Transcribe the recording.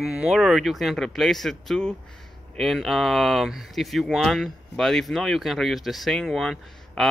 Motor, you can replace it too, and if you want, but if not, you can reuse the same one.